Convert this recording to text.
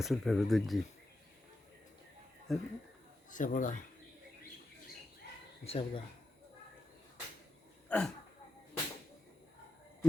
Dujji. Sebora. Sebora.